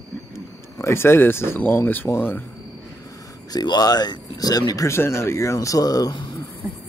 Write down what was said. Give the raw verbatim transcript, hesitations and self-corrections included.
They say this is the longest one. See why? seventy percent of it you're going slow.